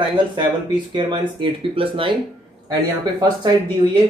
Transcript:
Triangle 7p square minus 8p plus 9 and यहाँ पे first side दी हुई है।